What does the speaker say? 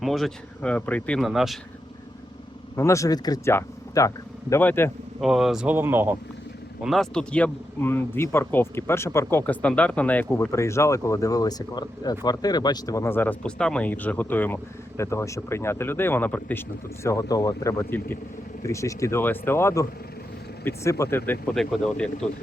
Можуть прийти на наше відкриття. Так, давайте з головного. У нас тут є дві парковки. Перша парковка стандартна, на яку ви приїжджали, коли дивилися квартири. Бачите, вона зараз пуста, ми її вже готуємо для того, щоб прийняти людей. Вона практично тут все готово, треба тільки трішечки довести ладу, підсипати подекуди, от як тут.